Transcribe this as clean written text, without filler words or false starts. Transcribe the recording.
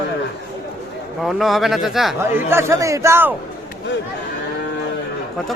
52 হবে না চাচা? এটার সাথে এটাও। কত?